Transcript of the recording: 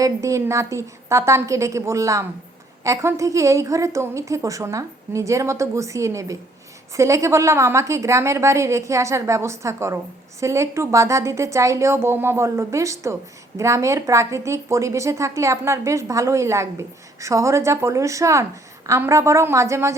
দিন নাতি তাতানকে ডেকে বললাম, এখন থেকে এই ঘরে তুমি থেকো সোনা, নিজের মতো গুছিয়ে নেবে। ছেলেকে বললাম, আমাকে গ্রামের বাড়ি রেখে আসার ব্যবস্থা করো। ছেলে একটু বাধা দিতে চাইলেও বৌমা বলল, বেশ তো, গ্রামের প্রাকৃতিক পরিবেশে থাকলে আপনার বেশ ভালোই লাগবে। শহরে যা পলিউশন, আমরা বরং মাঝে মাঝে।